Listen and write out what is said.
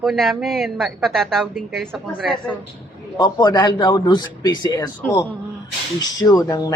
Po namin, ipatatawag din kayo sa Kongreso. Opo, dahil daw doon sa PCSO issue ng